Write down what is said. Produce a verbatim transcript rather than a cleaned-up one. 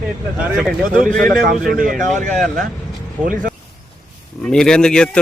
Police వాళ్ళకి complaint చేయండి. Police మీరెందుకు చేస్తారు?